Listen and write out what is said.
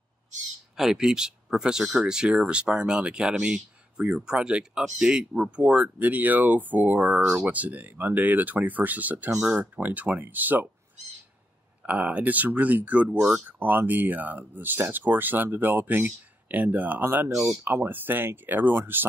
Howdy peeps, Professor Curtis here for Spire Mountain Academy for your project update report video for what's today? Monday, the 21st of September, 2020. So, I did some really good work on the stats course that I'm developing. And on that note, I want to thank everyone who signed